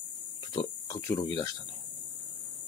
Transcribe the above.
ちょっとくつろぎ出したね。